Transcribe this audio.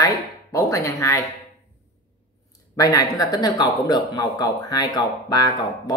4 ta nhân 2. Bên này chúng ta tính theo cột cũng được, 1 cột, 2 cột, 3 cột, 4.